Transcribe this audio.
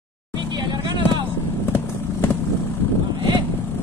Miqui, allargant a dalt. Va, eh?